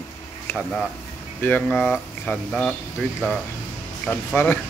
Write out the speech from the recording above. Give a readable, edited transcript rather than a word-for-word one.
Thlan ah pianga thlanna tui tla thlan far.